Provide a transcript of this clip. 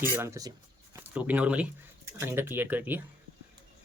કી લેવાનું થશે. તો આપણે નોર્મલી આની અંદર કી એડ કરી દઈએ.